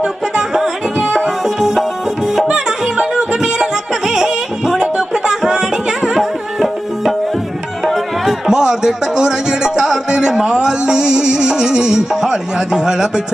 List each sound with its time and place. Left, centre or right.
0.0 s music: centre
2.5 s music: right; by 8.4 s centre
8.4 s music: centre